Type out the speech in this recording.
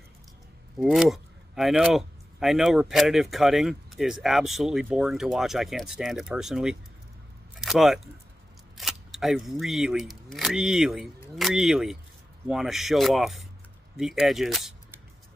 Ooh, I know repetitive cutting is absolutely boring to watch. I can't stand it personally, but I really, really, really want to show off the edges.